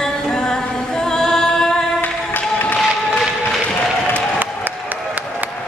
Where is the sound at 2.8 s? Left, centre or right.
Centre.